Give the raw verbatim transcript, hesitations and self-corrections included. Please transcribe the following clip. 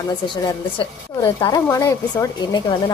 Conversation இருந்துச்சு. ஒரு தரமான எபிசோட் இன்னைக்கு வந்து.